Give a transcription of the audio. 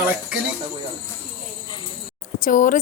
ചോറ്.